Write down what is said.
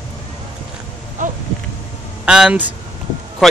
And quite